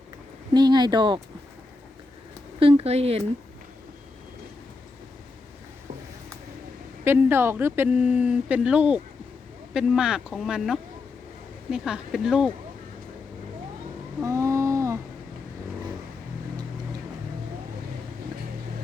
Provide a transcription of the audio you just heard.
นี่ไงดอก เพิ่งเคยเห็น เป็นดอกหรือเป็นลูก เป็นหมากของมันเนาะ นี่ค่ะ เป็นลูก อ๋อ